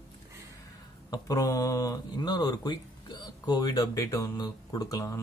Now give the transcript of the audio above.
அப்புறம் இன்னொரு ஒரு quick Covid update ஒன்று கொடுக்கலாம்.